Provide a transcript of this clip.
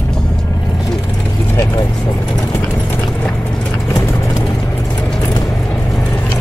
Keep that right somewhere.